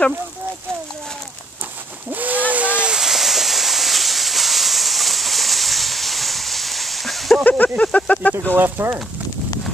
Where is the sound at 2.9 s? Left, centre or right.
Centre.